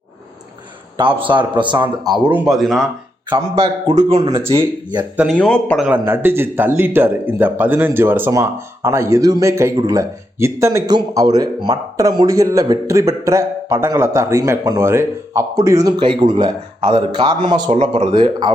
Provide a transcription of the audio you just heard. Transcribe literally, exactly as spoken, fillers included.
Top star Prashanth அவரும் பார்த்தீங்கன்னா comeback கொடுக்கணும்னு நினச்சி எத்தனையோ படங்களை நடித்து தள்ளிட்டார் இந்த பதினஞ்சு வருஷமாக. ஆனால் எதுவுமே கை கொடுக்கல. இத்தனைக்கும் அவர் மற்ற மொழிகளில் வெற்றி பெற்ற படங்களை தான் ரீமேக் பண்ணுவார். அப்படி இருந்தும் கை கொடுக்கல. அதற்கு காரணமாக சொல்லப்படுறது.